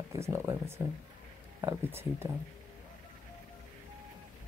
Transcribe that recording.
It's not them at all. That would be too dumb.